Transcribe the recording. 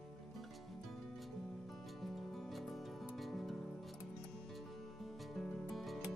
(no speech)